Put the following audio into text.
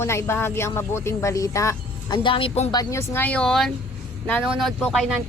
Na ibahagi ang mabuting balita. Ang dami pong bad news ngayon. Nanonood po kayo ng